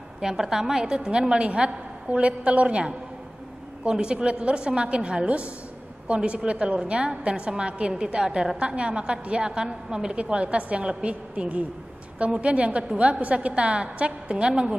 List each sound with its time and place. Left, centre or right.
0.2 s a woman's voice: centre